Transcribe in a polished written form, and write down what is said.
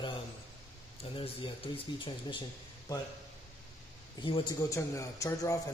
And there's the 3-speed transmission. But he went to go turn the charger off, and